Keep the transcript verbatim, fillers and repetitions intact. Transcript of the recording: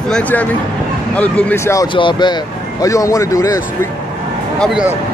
Flinch at me? I just blew Nisha out, y'all, bad. Oh, you don't want to do this. We, how we gonna?